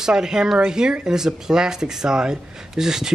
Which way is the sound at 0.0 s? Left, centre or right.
Centre.